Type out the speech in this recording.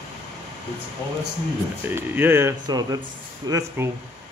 It's all that's needed. Yeah, so that's cool.